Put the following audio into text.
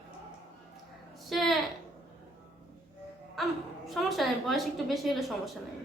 সে সমস্যা নেই, বয়স একটু বেশি হলে সমস্যা নেই।